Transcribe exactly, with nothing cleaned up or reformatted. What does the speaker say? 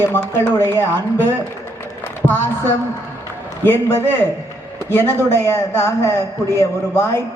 மக்களுடைய அன்பு பாசம் என்பது எனதுடையதாக கூடிய ஒரு வாய்ப்பு.